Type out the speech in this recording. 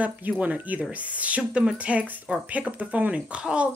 You want to either shoot them a text or pick up the phone and call.